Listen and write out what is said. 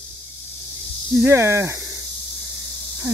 이제 한